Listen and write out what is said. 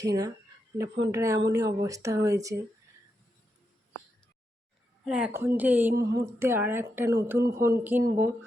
না, মানে ফোনটার এমনই অবস্থা হয়েছে। আর এখন যে এই মুহূর্তে আর একটা নতুন ফোন কিনবো।